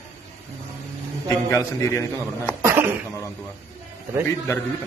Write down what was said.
Tinggal sendirian itu nggak pernah sama orang tua. Terus? Tapi dari dulu.